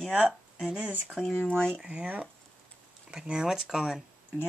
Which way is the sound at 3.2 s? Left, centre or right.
Right.